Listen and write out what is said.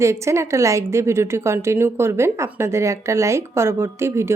দেখছেন একটা লাইক দিয়ে ভিডিওটি কন্টিনিউ করবেন। আপনাদের একটা লাইক পরবর্তী ভিডিও।